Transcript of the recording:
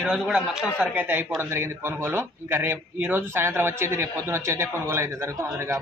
ఈ రోజు కూడా మొత్తం సరుకు అయితే అయిపోవడం జరిగింది కొనుగోలు. ఇంకా రేపు ఈ రోజు సాయంత్రం వచ్చేది, రేపు పొద్దున వచ్చేది కొనుగోలు అయితే జరుగుతుంది.